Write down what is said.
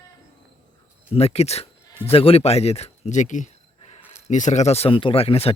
नक्कीच जगवली पाहिजेत, जे की निसर्गाचा समतोल राखण्यासाठी.